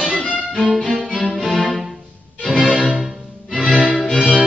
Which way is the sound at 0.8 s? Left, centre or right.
Centre.